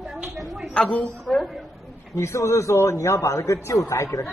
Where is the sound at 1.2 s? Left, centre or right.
Centre.